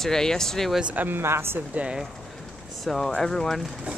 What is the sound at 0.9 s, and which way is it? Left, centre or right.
Speech, right.